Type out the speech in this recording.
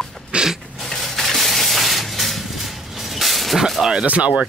All right, that's not working.